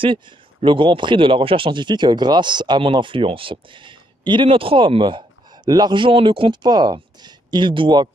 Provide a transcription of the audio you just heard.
Le grand prix de la recherche scientifique grâce à mon influence. Il est notre homme. L'argent ne compte pas. Il doit